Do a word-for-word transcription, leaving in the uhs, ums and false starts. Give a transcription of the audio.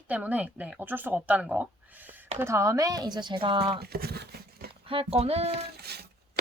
때문에 네, 어쩔 수가 없다는 거. 그 다음에 이제 제가 할 거는.